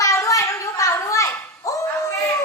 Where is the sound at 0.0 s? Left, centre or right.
Left.